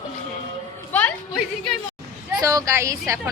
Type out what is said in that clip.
বল ওই দিনকে। So guys, এখন।